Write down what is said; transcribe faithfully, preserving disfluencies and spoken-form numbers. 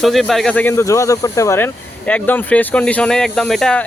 সজীব ভাইয়ের কাছে কিন্তু যোগাযোগ করতে পারেন, একদম ফ্রেশ কন্ডিশনে, একদম এটা।